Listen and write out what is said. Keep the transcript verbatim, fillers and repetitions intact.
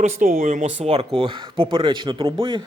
Використовуємо сварку поперечну труби.